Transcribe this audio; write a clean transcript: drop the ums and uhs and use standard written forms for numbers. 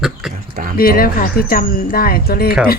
ตาม ดีแล้วค่ะที่จำได้ตัวเลข ครับ